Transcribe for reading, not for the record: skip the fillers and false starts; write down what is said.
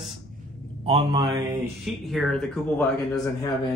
On my sheet here, the Kubelwagen doesn't have